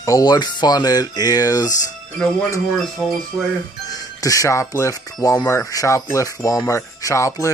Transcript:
Oh, what fun it is. In a one-horse whole sleigh. To shoplift Walmart, shoplift Walmart, shoplift.